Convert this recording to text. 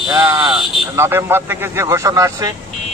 November থেকে যে ঘোষণা আসছে।